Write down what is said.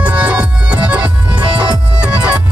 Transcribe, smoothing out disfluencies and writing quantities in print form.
(no speech)